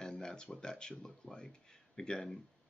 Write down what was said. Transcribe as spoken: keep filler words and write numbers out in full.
And that's what that should look like. Again,